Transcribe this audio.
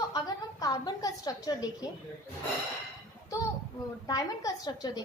अगर हम कार्बन का स्ट्रक्चर देखें तो डायमंड का स्ट्रक्चर देखें।